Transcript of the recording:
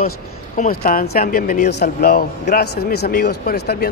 ¿Cómo están? Sean bienvenidos al vlog. Gracias, mis amigos, por estar viendo.